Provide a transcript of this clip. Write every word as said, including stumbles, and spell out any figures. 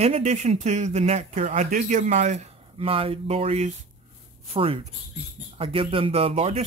In addition to the nectar, I do give my, my lories fruit. I give them the largest